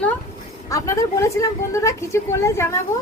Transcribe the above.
আপনাদের বলেছিলাম বন্ধুরা কিছু করলে জানাবো।